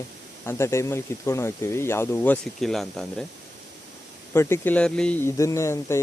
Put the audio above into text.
ಅಂಥ ಟೈಮಲ್ಲಿ ಕಿತ್ಕೊಂಡು ಹೋಗ್ತೀವಿ. ಯಾವುದು ಹೂವು ಸಿಕ್ಕಿಲ್ಲ ಅಂತಂದರೆ ಪರ್ಟಿಕ್ಯುಲರ್ಲಿ ಇದನ್ನೇ ಅಂತ.